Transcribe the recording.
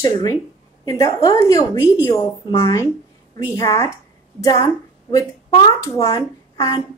Children, in the earlier video of mine, we had done with part 1 and